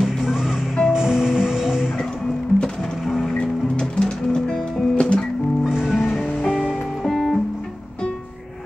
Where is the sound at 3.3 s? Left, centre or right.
Centre.